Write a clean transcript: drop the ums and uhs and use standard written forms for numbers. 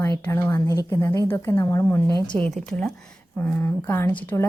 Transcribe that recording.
ആയിട്ടാണ് വന്നിരിക്കുന്നത്. ഇതൊക്കെ നമ്മൾ മുന്നേ ചെയ്തിട്ടുള്ള കാണിച്ചിട്ടുള്ള.